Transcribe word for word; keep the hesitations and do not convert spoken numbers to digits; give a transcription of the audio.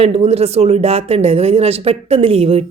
രണ്ട് മൂന്ന് ഡ്രസ്സുകൾ ഇടാത്തുണ്ടായിരുന്നു. കഴിഞ്ഞ പ്രാവശ്യം പെട്ടെന്ന് ലീവ്.